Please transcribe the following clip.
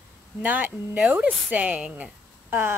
Not noticing.